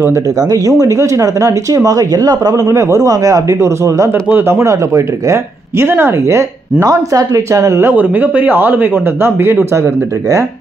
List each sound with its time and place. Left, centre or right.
0.4 s speech: right
4.1 s speech: right
7.8 s a man's voice: right